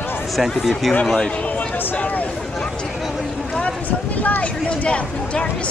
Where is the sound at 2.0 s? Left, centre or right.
Left.